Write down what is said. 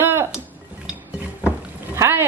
Up. Hi.